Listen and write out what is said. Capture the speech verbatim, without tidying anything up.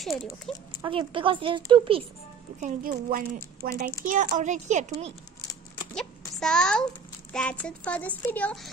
Share you, okay? Okay, because there's two pieces. You can give one, one right here or right here to me. Yep, so that's it for this video.